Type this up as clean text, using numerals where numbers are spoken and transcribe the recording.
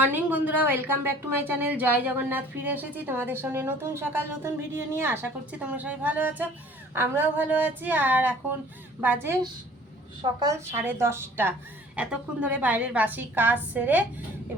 Morning বন্ধুরা, welcome back to my channel. Joy Jagannath. ফিরে এসেছি তোমাদের সামনে নতুন সকাল, নতুন ভিডিও নিয়ে। আশা করছি তোমরা সবাই ভালো আছো, আমরাও ভালো আছি। আর এখন বাজে সকাল 10:30। এতক্ষণ ধরে বাইরের বাসি কাজ সেরে।